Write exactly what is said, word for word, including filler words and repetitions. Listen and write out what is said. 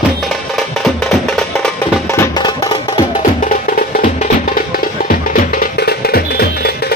(no speech)